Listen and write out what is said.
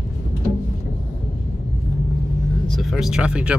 It's the first traffic jam.